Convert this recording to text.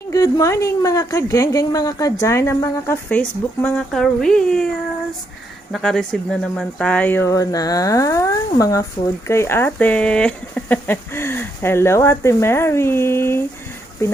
Good morning mga kagenggeng, mga ka-Dyna, mga ka-Facebook, mga ka-Reels. Naka-receive na naman tayo ng mga food kay ate. Hello, Ate Mary.